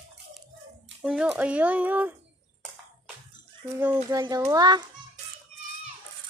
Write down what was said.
Ulo, ayun yun. Yung dalawa.